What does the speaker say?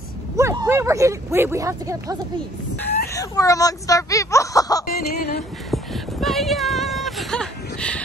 Wait, we have to get a puzzle piece. We're amongst our people. Bye.